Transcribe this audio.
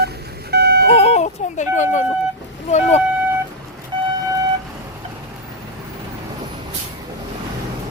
오, 차 온다. 이리 와, 일로 와, 일로 와. 일로 와, 일로 와.